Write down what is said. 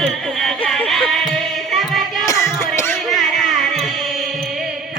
નગારા રે, સાંભળજો મુરલી વાળા રે.